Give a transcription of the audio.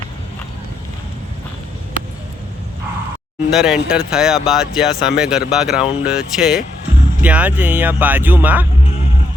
અંદર એન્ટર થયા બાદ જ્યાં સામે ગરબા ગ્રાઉન્ડ છે, ત્યાં જ અહીંયા બાજુમાં.